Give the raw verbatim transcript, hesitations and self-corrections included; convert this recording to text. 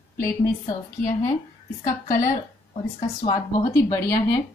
Plate में सर्व किया है। इसका कलर और इसका स्वाद बहुत ही बढ़िया है।